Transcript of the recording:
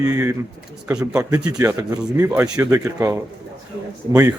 скажімо так, не тільки я так зрозумів, а ще декілька моїх.